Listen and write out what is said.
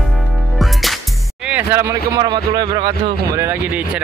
Oke, assalamualaikum warahmatullahi wabarakatuh. Kembali lagi di channel.